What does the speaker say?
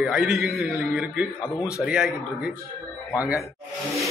ஐதீகங்கள் இருக்குது, அதுவும் சரியாகிக்கிட்டு இருக்குது. வாங்க.